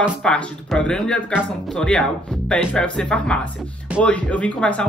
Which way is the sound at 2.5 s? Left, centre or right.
Left.